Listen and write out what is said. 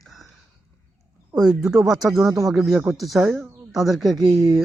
ওই দুটো বাচ্চার জন্য তোমাকে বিয়ে করতে চাই, তাদেরকে কি?